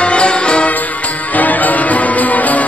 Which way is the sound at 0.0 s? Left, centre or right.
Left.